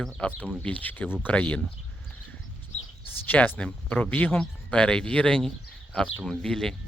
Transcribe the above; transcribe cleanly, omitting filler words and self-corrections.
Автомобільчики в Україну. З чесним пробігом, перевірені автомобілі.